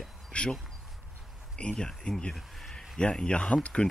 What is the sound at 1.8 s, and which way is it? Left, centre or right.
Speech, centre.